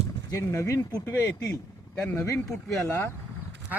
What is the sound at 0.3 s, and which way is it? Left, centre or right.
Speech, left.